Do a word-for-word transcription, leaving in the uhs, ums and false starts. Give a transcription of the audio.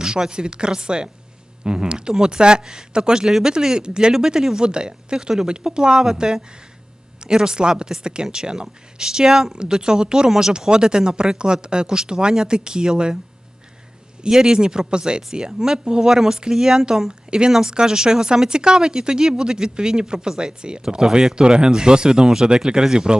В шоці від краси. Угу. Тому це також для любителів, для любителів води, тих, хто любить поплавати і розслабитись таким чином. Ще до цього туру може входити, наприклад, е, куштування текіли. Є різні пропозиції. Ми поговоримо з клієнтом, і він нам скаже, що його саме цікавить, і тоді будуть відповідні пропозиції. Ось. Тобто Ви як турагент з досвідом вже декілька разів.